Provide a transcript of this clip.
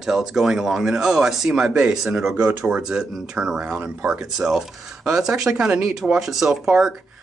Tell it's going along, then, oh, I see my base, and it'll go towards it and turn around and park itself. It's actually kind of neat to watch itself park.